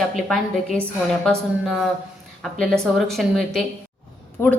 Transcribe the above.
आपले पांढरे केस होण्यापासून आपल्याला संरक्षण मिळते. पुढ.